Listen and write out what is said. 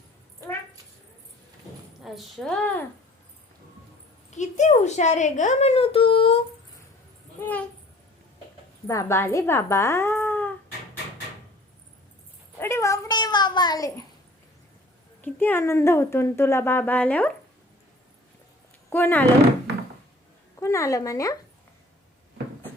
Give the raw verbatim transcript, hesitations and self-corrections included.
असं किती हुशार आहे ग म्हणू तू. बाबा आले बाबा. अरे बापरे, बाबा आले. किती आनंद होतो ना तुला बाबा आल्यावर. कोण आलं? कोण आलं म्हण्या?